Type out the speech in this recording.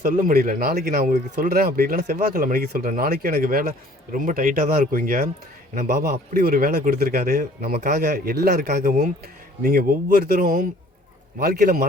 சொல்ல முடியல. நாளைக்கு நான் உங்களுக்கு சொல்கிறேன். அப்படி இல்லைன்னா செவ்வாய்க்கிழமைக்கு சொல்கிறேன். நாளைக்கு எனக்கு வேலை ரொம்ப டைட்டாக தான் இருக்கும் இங்கே. ஏன்னா பாபா அப்படி ஒரு வேலை கொடுத்துருக்காரு நமக்காக, எல்லாருக்காகவும். நீங்கள் ஒவ்வொருத்தரும் வாழ்க்கையில்.